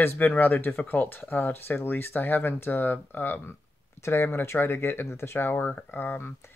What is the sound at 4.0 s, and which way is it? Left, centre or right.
Speech, left.